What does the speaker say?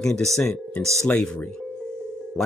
Descent and slavery.